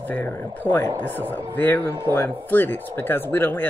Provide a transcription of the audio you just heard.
Very important. This is a very important footage because we don't have